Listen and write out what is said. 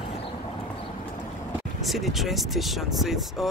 See the train station, so it's all.